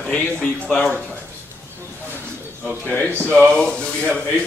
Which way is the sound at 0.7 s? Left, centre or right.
Centre.